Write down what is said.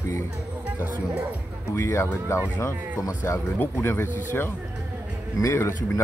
Station. Oui, avec de l'argent qui commençait à venir, beaucoup d'investisseurs, mais le tribunal.